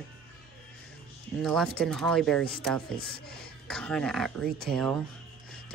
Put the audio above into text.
And the Lefton Hollyberry stuff is kind of at retail.